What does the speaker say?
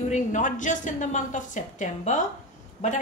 During not just in the month of September, but I